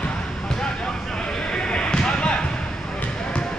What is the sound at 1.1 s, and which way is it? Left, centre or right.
Basketball bounce, centre.